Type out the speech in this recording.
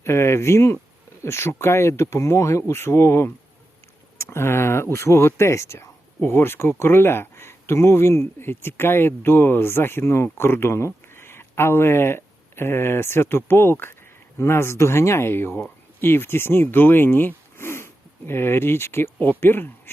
Він шукає допомоги у свого тестя, угорського короля. Тому він тікає до західного кордону, але Святополк наздоганяє його. І в тісній долині річки Опір,